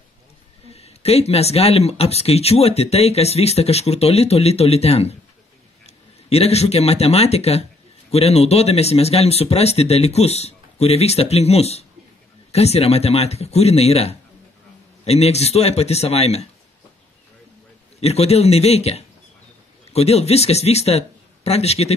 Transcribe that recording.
Kaip mes galim apskaičiuoti tai, kas vyksta kažkur toli, toli, toli ten? Yra kažkokia matematika, kurią naudodamiesi mes galim suprasti dalykus, kurie vyksta aplink mus. Kas yra matematika? Kur jinai yra? Ar jinai egzistuoja pati savaime? Ir kodėl jinai veikia? Kodėl viskas vyksta praktiškai taip?